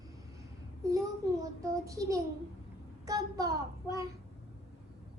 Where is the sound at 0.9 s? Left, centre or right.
Centre.